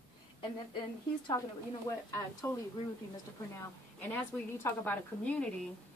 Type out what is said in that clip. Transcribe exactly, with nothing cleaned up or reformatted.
And then, and he's talking about, you know what, I totally agree with you, Mister Purnell. And as we you talk about a community,